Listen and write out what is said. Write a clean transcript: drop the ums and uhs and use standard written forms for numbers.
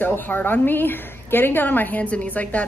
So hard on me. Getting down on my hands and knees like that.